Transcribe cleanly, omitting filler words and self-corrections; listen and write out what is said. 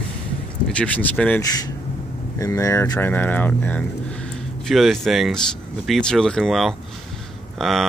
Egyptian spinach in there, trying that out, and a few other things. The beets are looking well.